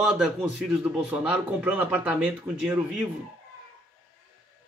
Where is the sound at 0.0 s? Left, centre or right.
Centre.